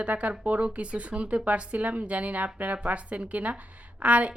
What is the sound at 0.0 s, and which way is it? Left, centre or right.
A woman's voice, right.